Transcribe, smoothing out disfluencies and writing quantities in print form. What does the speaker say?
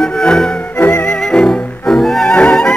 (no speech)